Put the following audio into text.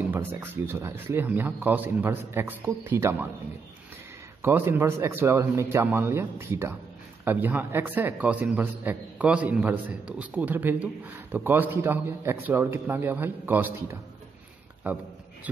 Inverse x use हो रहा है, इसलिए हम यहाँ cos inverse x को थीटा मान लेंगे। Cos inverse x बराबर हमने क्या मान लिया, थीटा। अब यहाँ x है, cos inverse x, cos inverse है तो उसको उधर भेज दो, तो कॉस थीटा हो गया। x बराबर कितना गया भाई, कॉस थीटा। अब।